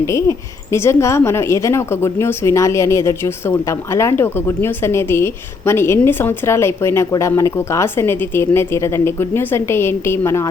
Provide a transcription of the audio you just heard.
నిజంగా మనం ఏదైనా ఒక గుడ్ న్యూస్ వినాలి అని ఎదురు చూస్తూ ఉంటాం. అలాంటి ఒక గుడ్ న్యూస్ అనేది మన ఎన్ని సంవత్సరాలు అయిపోయినా కూడా మనకు ఒక ఆశ అనేది తీరనే తీరదండి. గుడ్ న్యూస్ అంటే ఏంటి? మనం